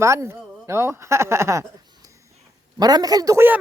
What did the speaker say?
Man, no? Marami ka dito, kuya.